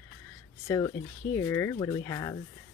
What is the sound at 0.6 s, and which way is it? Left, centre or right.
Speech, centre.